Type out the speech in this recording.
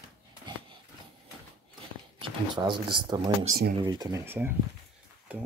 Tipo uns vasos desse tamanho assim eu levei também, certo? Então.